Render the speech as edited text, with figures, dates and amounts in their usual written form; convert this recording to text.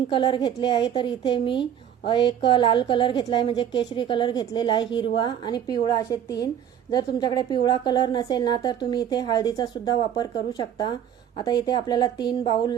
Colour घेतले आहे. तर इथे मी एक लाल कलर घेतला आहे, म्हणजे केशरी कलर घेतलेला आहे, हिरवा आणि पिवळा असे तीन. जर तुमच्याकडे पिवळा कलर नसेल ना तर तुम्ही इथे हळदीचा सुद्धा वापर करू शकता. आता इथे आपल्याला 3 बाउल.